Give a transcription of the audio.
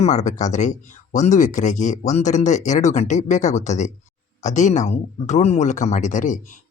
ಮಾಡಬೇಕಾದ್ರೆ 1 ಎಕರೆಗೆ 1ರಿಂದ 2 ಗಂಟೆ ಬೇಕಾಗುತ್ತದೆ. ಅದೇ ನಾವು ಡ್ರೋನ್ ಮೂಲಕ ಮಾಡಿದರೆ.